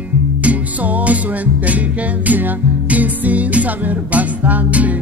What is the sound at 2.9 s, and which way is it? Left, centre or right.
Music, right.